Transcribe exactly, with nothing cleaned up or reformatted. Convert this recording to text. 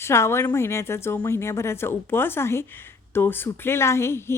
श्रावण महिन्याचा जो महिन्याभराचा उपवास आहे तो सुटलेला आहे. ही.